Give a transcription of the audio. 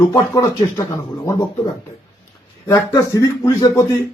লোপাট করার চেষ্টা কেন হলো? আমার বক্তব্য একটাই, একটা সিভিক পুলিশের প্রতি।